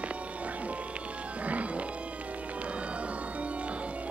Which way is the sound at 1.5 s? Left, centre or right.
Right.